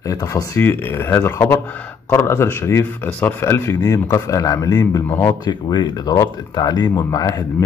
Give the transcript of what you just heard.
تفاصيل هذا الخبر. قرر الأزهر الشريف صرف 1000 جنيه مكافأة للعاملين بالمناطق والإدارات التعليم والمعاهد.